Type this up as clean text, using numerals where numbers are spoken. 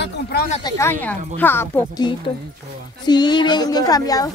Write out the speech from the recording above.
Ha comprado una tecaña. Ja, poquito. Sí, bien, bien cambiado.